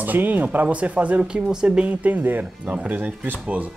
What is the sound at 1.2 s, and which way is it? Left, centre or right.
Speech, centre.